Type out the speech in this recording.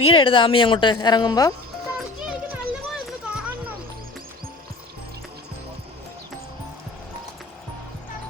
വീടെടുത്ത് ആമി അങ്ങോട്ട് ഇറങ്ങുമ്പോ.